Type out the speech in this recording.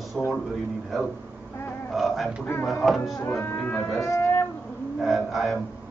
Soul where you need help. I'm putting my heart and soul, I'm putting my best, and I am.